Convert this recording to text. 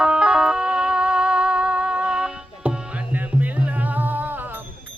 மனமெல்லாம்.